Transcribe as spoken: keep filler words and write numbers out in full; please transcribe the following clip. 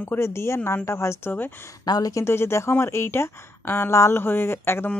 করে দিয়ে নানটা ভাজতে হবে, নাহলে কিন্তু এই যে দেখো আমার এইটা লাল হয়ে একদম।